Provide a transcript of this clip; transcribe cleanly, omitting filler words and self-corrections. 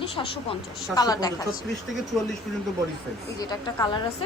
750। Colour দেখাচ্ছি। 36 থেকে 44 পর্যন্ত বডি সাইজ। এই যেটা একটা কালার আছে।